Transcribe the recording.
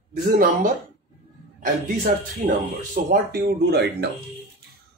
This is a number and these are three numbers. So what do you do right now?